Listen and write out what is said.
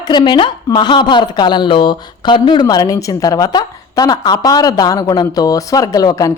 క్రమేణా మహాభారత కాలంలో కర్ణుడు మరణించిన తర్వాత తన అపార దానగుణంతో స్వర్గలోకానికి